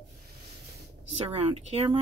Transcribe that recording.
Surround camera.